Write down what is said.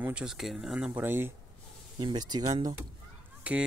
Muchos que andan por ahí investigando qué.